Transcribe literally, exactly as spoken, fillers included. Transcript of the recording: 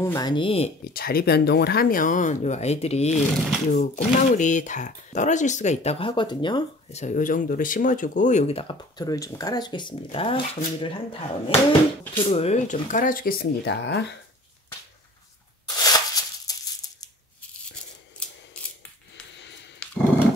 많이 자리 변동을 하면 요 아이들이 요 꽃망울이 다 떨어질 수가 있다고 하거든요. 그래서 요 정도로 심어주고 여기다가 복토를 좀 깔아주겠습니다. 정리를 한 다음에 복토를 좀 깔아주겠습니다.